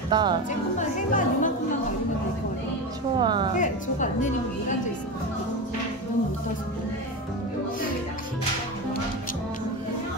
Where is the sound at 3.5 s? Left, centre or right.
Left.